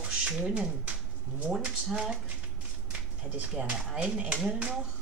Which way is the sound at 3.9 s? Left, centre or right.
Centre.